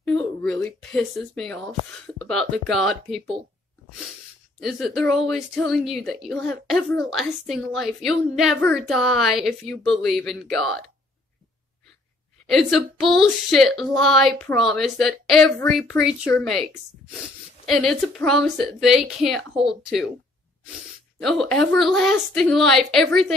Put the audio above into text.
You know what really pisses me off about the God people? Is that they're always telling you that you'll have everlasting life. You'll never die if you believe in God. It's a bullshit lie promise that every preacher makes. And it's a promise that they can't hold to. Oh, everlasting life. Everything.